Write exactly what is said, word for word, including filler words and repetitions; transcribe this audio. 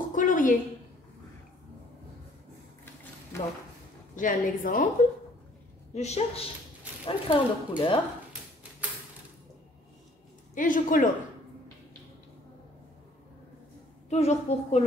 Colorier. Donc, j'ai un exemple. Je cherche un crayon de couleur et je colorie. Toujours pour colorier.